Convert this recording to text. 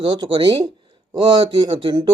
దోచుకొని తింటూ.